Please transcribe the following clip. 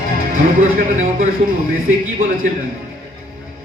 আমরা পুরস্কারটা নেওয়ার পরে শুনবো মেসি কি বলেছিলেন।